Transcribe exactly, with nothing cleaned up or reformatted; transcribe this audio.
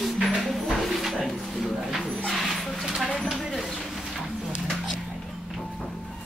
ここみたいですけど大丈夫ですか？そっちカレー食べるでしょ。あ、そうね。はいはい。